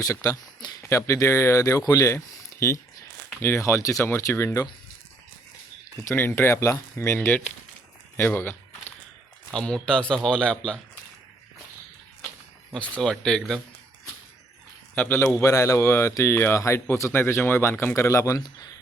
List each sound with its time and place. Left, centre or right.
0.0 s speech: left
6.1 s speech: left
7.3 s a man's voice: centre
9.5 s speech: centre
12.7 s a man's voice: centre
14.9 s a man's voice: left
15.4 s speech: left